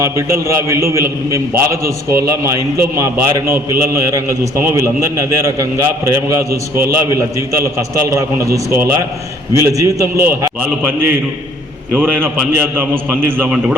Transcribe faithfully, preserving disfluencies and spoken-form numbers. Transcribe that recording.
మా బిడ్డలు రా వీళ్ళు, వీళ్ళకి మేము బాగా చూసుకోవాలా, మా ఇంట్లో మా భార్యనో పిల్లలను ఏ రకంగా చూస్తామో వీళ్ళందరినీ అదే రకంగా ప్రేమగా చూసుకోవాలా, వీళ్ళ జీవితాల్లో కష్టాలు రాకుండా చూసుకోవాలా, వీళ్ళ జీవితంలో వాళ్ళు పనిచేయరు. ఎవరైనా పని చేద్దాము స్పందిద్దామంటే కూడా.